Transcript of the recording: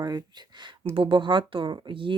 Бо багато є.